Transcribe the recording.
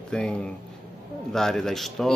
Tem da área da história.